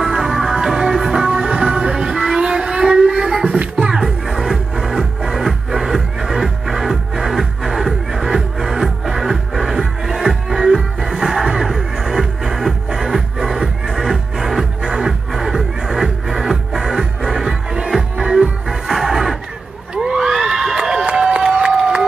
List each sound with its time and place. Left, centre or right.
0.0 s music: centre
1.2 s music: centre
3.5 s music: right
3.9 s music: centre
14.9 s music: centre
20.0 s crowd: centre
21.0 s a sound: right
21.5 s crowd: right